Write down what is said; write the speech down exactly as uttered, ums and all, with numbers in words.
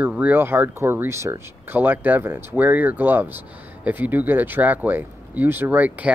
Real hardcore research. Collect evidence. Wear your gloves. If you do get a trackway, use the right cap.